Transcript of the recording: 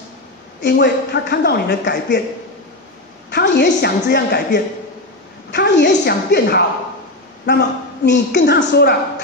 因为他看到你的改变，他也想这样改变，他也想变好。那么你跟他说了。